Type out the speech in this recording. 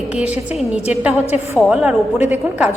এসেছে। এই নিচেরটা হচ্ছে ফল, আর ওপরে দেখুন কাজু।